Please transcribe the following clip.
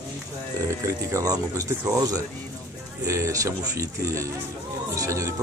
Criticavamo queste cose e siamo usciti in segno di